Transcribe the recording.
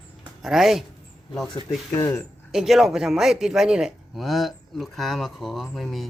อะไร ลอกสติกเกอร์ เองจะลอกไปทำไม ติดไว้นี่แหละ ว่าลูกค้ามาขอไม่มี